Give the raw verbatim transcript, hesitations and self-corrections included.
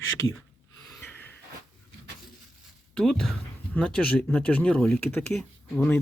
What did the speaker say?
Шків. Тут натяжі, натяжні ролики такі, вони.